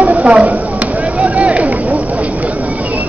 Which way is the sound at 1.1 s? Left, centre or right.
Right.